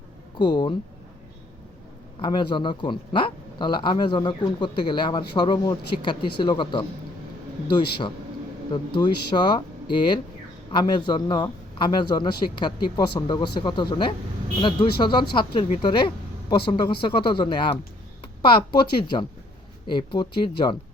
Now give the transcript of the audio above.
কোন, আমের জন্য কোন না? তাহলে আমের জন্য কোন করতে গেলে আমার সর্বমোট শিক্ষার্থী ছিল কত? 200। তো 200 এর আমের জন্য শিক্ষার্থী পছন্দ করছে কতজনে? মানে 200 জন ছাত্রের ভিতরে পছন্দ করছে কতজনে আম? 25 জন। এই 25 জন।